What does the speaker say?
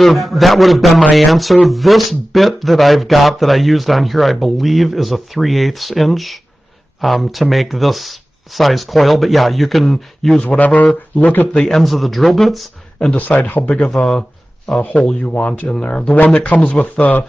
That would have been my answer. This bit that I've got that I used on here, I believe, is a 3/8 inch to make this size coil. But yeah, you can use whatever. Look at the ends of the drill bits and decide how big of a hole you want in there. The one that comes with the